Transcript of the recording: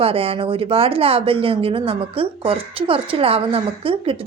പറയാണ്. ഒരുപാട് ലാഭമില്ലെങ്കിലും നമുക്ക് കുറച്ച് കുറച്ച് ലാഭം നമുക്ക് കിട്ടും.